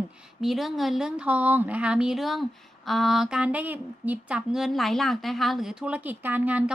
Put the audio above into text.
มีเรื่องเงินเรื่องทองนะคะ มีเรื่อง การได้หยิบจับเงินหลายหลักนะคะ หรือธุรกิจการงาน